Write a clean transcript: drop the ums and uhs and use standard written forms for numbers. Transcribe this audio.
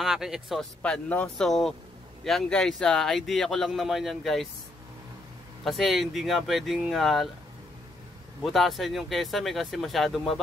Ang aking exhaust fan, no? So yan guys, idea ko lang naman yan guys. Kasi hindi nga pwedeng butasan yung kisame kasi masyadong mababa.